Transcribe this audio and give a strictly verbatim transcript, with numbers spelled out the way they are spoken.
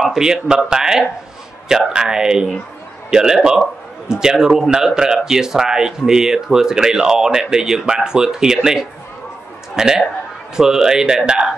គ្រាដុតតែចិត្តឯង យល់ទេបង? អញ្ចឹងរស់នៅត្រូវអធិស្ឋានគ្នា ធ្វើសេចក្តីល្អនេះ ដែលយើងបានធ្វើធាតុនេះ ឃើញទេ? ធ្វើអីដែលដាក់